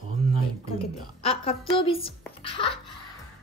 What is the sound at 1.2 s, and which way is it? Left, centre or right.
Speech, left.